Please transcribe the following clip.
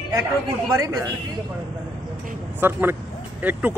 একটু কুরকুবাড়ি। স্যার, মানে একটু।